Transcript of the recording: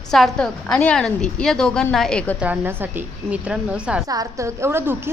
सार्थक आणि आनंदी या दोघांना एकत्र आणण्यासाठी. मित्रांनो, सार्थक एवढा दुःखी.